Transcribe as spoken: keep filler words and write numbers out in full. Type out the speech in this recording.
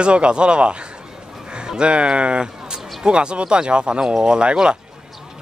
是我搞错了吧？反正不管是不是断桥，反正我来过了。